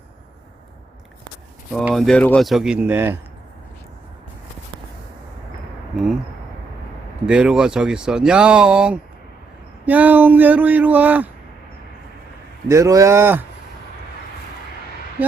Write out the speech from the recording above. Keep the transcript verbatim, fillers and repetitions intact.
어, 네로가 저기 있네. 응? 네로가 저기 있어. 냐옹! 냐옹, 네로 이리 와. 네로야.